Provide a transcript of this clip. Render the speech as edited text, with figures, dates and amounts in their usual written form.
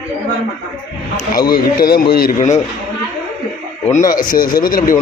வர மாட்டாங்க. அவங்க கிட்ட தான் போய் இருக்கணும். ஒன்றா சமயத்தில் அப்படி.